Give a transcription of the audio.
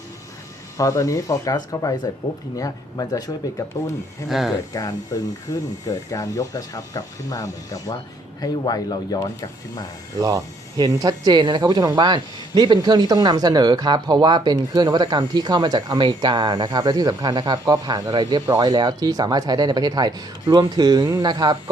พอตัวนี้โฟกัสเข้าไปเสร็จปุ๊บทีเนี้ยมันจะช่วยไปกระตุ้นให้มันเกิดการตึงขึ้น เกิดการยกกระชับกลับขึ้นมาเหมือนกับว่าให้วัยเราย้อนกลับขึ้นมา หรอเห็นชัดเจนนะครับผู้ชมทางบ้าน นี่เป็นเครื่องที่ต้องนำเสนอครับ เพราะว่าเป็นเครื่องนวัตกรรมที่เข้ามาจากอเมริกานะครับ และที่สำคัญนะครับก็ผ่านอะไรเรียบร้อยแล้วที่สามารถใช้ได้ในประเทศไทย รวมถึงนะครับ